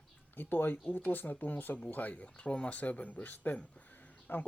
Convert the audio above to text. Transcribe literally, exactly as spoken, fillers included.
Ito ay utos na tungo sa buhay. Roma seven verse ten. Ang